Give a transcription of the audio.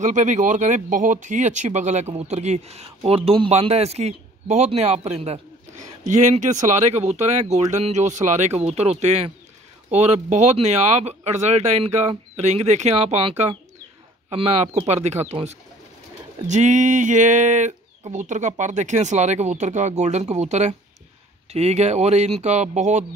बगल पे भी गौर करें, बहुत ही अच्छी बगल है कबूतर की और दुम बंद है इसकी, बहुत नायाब परिंदा है। ये इनके सलारे कबूतर हैं, गोल्डन जो सलारे कबूतर होते हैं, और बहुत नायाब रिजल्ट है इनका। रिंग देखें आप आँख का। अब मैं आपको पर दिखाता हूँ इसका जी। ये कबूतर का पर देखें, सलारे कबूतर का, गोल्डन कबूतर है, ठीक है। और इनका बहुत।